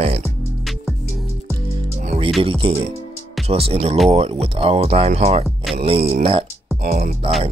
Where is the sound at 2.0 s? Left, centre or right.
Right.